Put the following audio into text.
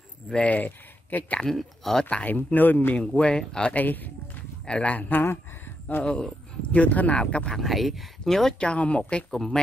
về cái cảnh ở tại nơi miền quê ở đây là nó như thế nào. Các bạn hãy nhớ cho một cái comment.